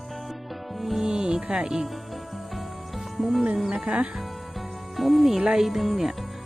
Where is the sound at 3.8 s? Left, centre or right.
Right.